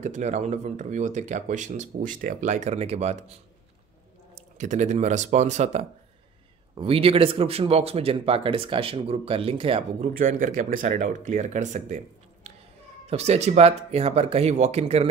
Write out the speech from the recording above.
कितने round of interview होते, क्या क्वेश्चंस पूछते अप्लाई करने के बाद, कितने दिन में रिस्पॉन्स आता। वीडियो के डिस्क्रिप्शन बॉक्स में जेनपैक्ट का डिस्कशन ग्रुप का लिंक है, आप वो ग्रुप ज्वाइन करके अपने सारे डाउट क्लियर कर सकते हैं। सबसे अच्छी बात, यहाँ पर कहीं वॉक इन करने